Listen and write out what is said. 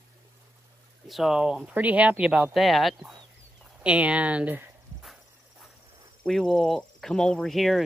So I'm pretty happy about that. And we will come over here.